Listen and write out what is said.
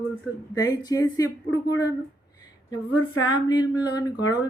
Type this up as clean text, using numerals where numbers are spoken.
దయచేసి ఎప్పుడు కూడాను ఎవరి ఫ్యామిలీలోని గొడవలు.